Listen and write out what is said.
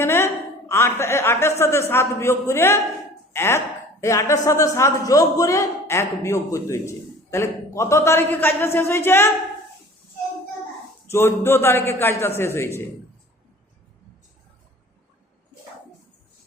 এখানে 8-এর সাথে 7 বিয়োগ করে 1, এই 8-এর সাথে 7 যোগ করে 1 বিয়োগ করতে হয়েছে। তাহলে কত তারিখে কাজটা শেষ হয়েছে? 14 তারিখে কাজটা শেষ হয়েছে।